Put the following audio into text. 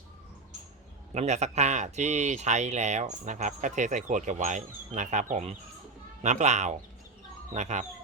น้ำยาซักผ้าที่ใช้แล้วนะครับ ก็เทใส่ขวดเก็บไว้นะครับผม น้ำเปล่า นะครับ